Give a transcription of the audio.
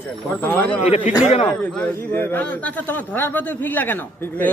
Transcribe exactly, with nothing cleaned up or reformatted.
এটা ফিকলি কেন? আচ্ছা, তোমার ধরার পর তুমি ফিকলা কেন?